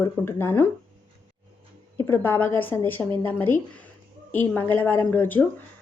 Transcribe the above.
కోరుకుంటున్నాను. ఇప్పుడు బాబాగారి సందేశం విందాం. మరి ఈ మంగళవారం రోజు.